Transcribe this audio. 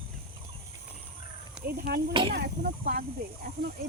এই ধানগুলো না এখনো পাকবে, এখনো এই।